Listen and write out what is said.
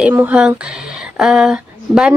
Imuhang bana.